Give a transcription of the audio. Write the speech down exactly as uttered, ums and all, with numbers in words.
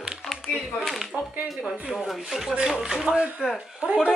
パッケージが一緒。パッケージが一緒。一緒。揃えて。これ。